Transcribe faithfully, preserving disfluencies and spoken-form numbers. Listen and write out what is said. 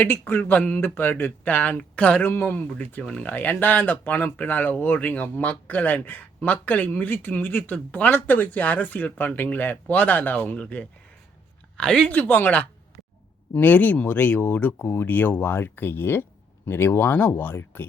அடிக்குள் வந்து படுத்தான். கருமம் பிடிச்சவனுங்க. ஏன்டா அந்த பணம் பின்னால் ஓடுறீங்க? மக்களை மக்களை மிதித்து மிதித்து பணத்தை வச்சு அரசியல் பண்ணுறீங்களே, போதாதா உங்களுக்கு? அழிஞ்சு போங்கடா. நெறிமுறையோடு கூடிய வாழ்க்கையே நிறைவான வாழ்க்கை.